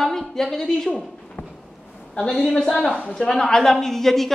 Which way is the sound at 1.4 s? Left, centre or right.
Left.